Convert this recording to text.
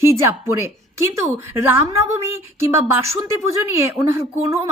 হিজাব পরে, কিন্তু রামনবমী কিংবা বাসন্তী পুজো নিয়ে ওনার কোনো